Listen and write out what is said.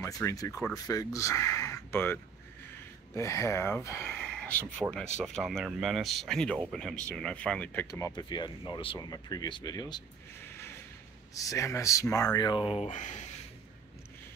My 3 3/4 figs, but they have some Fortnite stuff down there. Menace. I need to open him soon. I finally picked him up if you hadn't noticed in one of my previous videos. Samus, Mario.